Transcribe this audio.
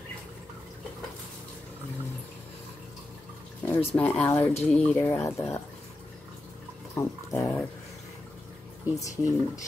There's my allergy eater at the pump there. He's huge.